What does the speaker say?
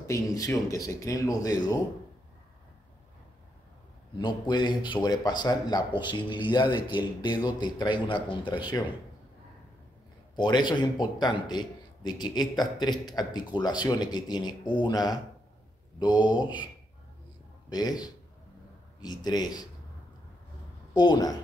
Tensión que se crea en los dedos no puede sobrepasar la posibilidad de que el dedo te traiga una contracción. Por eso es importante de que estas tres articulaciones que tiene una, dos, ¿ves? Y tres. Una.